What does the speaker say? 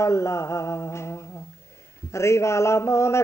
Là. Riva la mona.